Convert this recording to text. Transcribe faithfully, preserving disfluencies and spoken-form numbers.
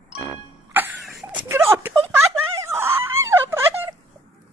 กระโดดเข้ามาเลยโอ๊ยระเบิด